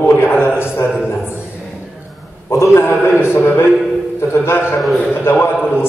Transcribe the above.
على أجساد الناس. وضمن هذين السببين تتداخل الأدوات.